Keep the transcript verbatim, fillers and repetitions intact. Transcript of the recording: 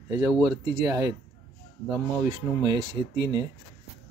ह्याच्यावरती जे आहेत ब्रह्मा, विष्णू, महेश हे तीन आहे.